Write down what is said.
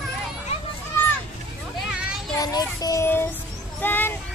When it is 10.